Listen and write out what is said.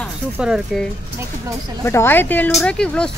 சூப்பராக இருக்கு. Neck blouse எல்லாம். பட் 1700 ரூபாய்க்கு இவ்வளோ.